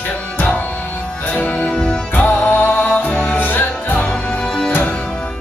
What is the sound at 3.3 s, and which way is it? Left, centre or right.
Music, left.